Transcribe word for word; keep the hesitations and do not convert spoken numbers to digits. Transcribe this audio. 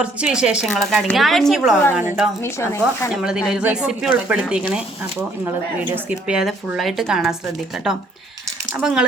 കുറച്ച് വിശേഷങ്ങളൊക്കെ അടങ്ങിയ കുഞ്ഞു വ്ളോഗാണ് കേട്ടോ. അപ്പോൾ നമ്മളിതിലൊരു റെസിപ്പി ഉൾപ്പെടുത്തിക്കണേ. അപ്പോൾ നിങ്ങൾ വീഡിയോ സ്കിപ്പ് ചെയ്യാതെ ഫുള്ളായിട്ട് കാണാൻ ശ്രദ്ധിക്കുക കേട്ടോ. അപ്പോൾ നിങ്ങൾ.